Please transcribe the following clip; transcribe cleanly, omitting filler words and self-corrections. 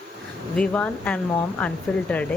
Vivaan and mom అన్ఫిల్టర్డే.